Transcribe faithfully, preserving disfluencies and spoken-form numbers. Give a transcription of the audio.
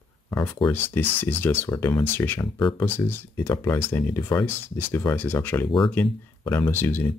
Now, of course, this is just for demonstration purposes. It applies to any device. This device is actually working, but I'm just using it.